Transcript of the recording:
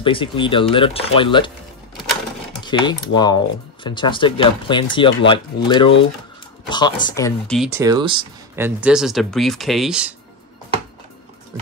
Basically the little toilet. Okay, wow, fantastic. There are plenty of like little parts and details. And this is the briefcase.